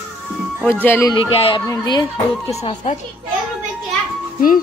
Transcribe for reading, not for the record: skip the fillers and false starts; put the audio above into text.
वो जेली लेके आए अपने लिए दूध के साथ साथ।